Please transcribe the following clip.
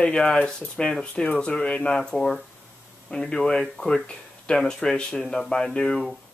Hey guys, it's Man of Steel 0894. I'm going to do a quick demonstration of my new